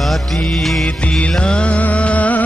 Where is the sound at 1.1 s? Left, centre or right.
Centre.